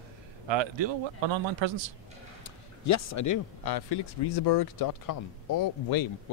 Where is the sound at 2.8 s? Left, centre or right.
Left.